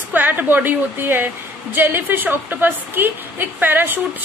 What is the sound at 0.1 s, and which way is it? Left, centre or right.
A woman's voice, right.